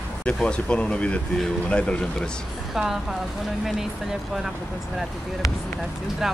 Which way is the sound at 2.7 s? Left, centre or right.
Centre.